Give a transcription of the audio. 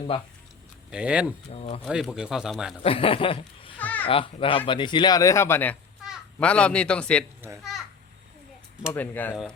บ่ เป็นเฮ้ยบ่เกินความสามารถหรอก เอานะครับบัดนี้สิแล้วเลยครับบัดเนี่ย มารอบนี้ต้องเสร็จ บ่เป็นกัน เดี๋ยว